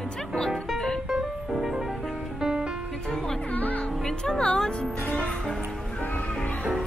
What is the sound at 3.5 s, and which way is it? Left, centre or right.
Music, left.